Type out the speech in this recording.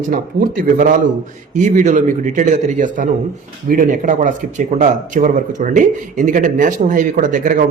పూర్తి వివరాలు ఈ వీడియోలో మీకు డీటెయిల్గా తెలియజేస్తాను. వీడియోని ఎక్కడా కూడా స్కిప్ చేయకుండా చివరి వరకు చూడండి. ఎందుకంటే నేషనల్ హైవే కూడా దగ్గరగా.